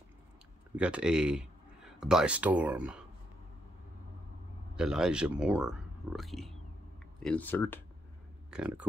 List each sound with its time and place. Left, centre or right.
0.7 s speech: centre
4.7 s speech: centre